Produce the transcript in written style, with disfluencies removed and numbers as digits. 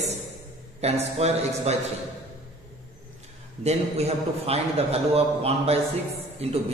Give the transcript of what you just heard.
Tan square x by 3. Then we have to find the value of 1 by 6 into b.